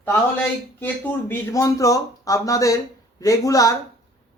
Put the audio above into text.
তাহলে এই কেতুর বীজ মন্ত্র আপনাদের রেগুলার।